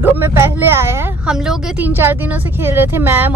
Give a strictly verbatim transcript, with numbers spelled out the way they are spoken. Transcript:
में पहले आए हैं। हम लोग तीन चार दिनों से खेल रहे थे, मैं।